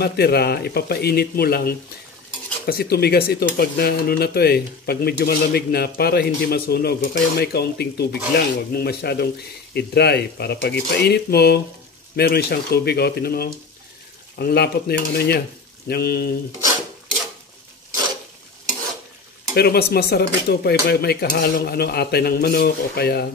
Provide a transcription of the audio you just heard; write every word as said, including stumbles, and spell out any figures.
Matira, ipapainit mo lang. Kasi tumigas ito pag na, ano na to eh, pag medyo malamig na, para hindi masunog. O kaya may kaunting tubig lang, huwag mong masyadong i-dry. Para pag ipainit mo, meron siyang tubig. O, tinan mo. Ang lapot na yung ano niya. Yung... Pero mas masarap ito pag may, may kahalong ano, atay ng manok o kaya